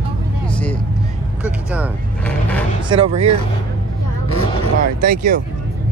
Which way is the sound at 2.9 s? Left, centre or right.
Centre.